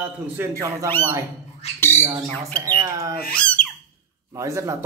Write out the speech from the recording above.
Thường xuyên cho nó ra ngoài thì nó sẽ nói rất là tốt.